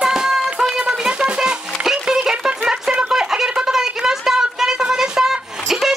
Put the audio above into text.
今夜も皆さんで元気に原発なくせの声上げることができました。お疲れ様でした。自転